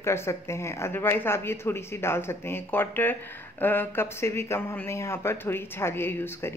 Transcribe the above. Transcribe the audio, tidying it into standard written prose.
कर सकते हैं, अदरवाइज़ आप ये थोड़ी सी डाल सकते हैं। क्वार्टर कप से भी कम हमने यहाँ पर थोड़ी छालियाँ यूज़ करी।